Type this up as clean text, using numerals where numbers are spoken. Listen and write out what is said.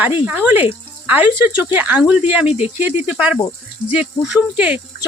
তাহলে আয়ুষের চোখে আঙুল দিয়ে আমি দেখিয়ে দিতে পারবো যে কুসুমকে।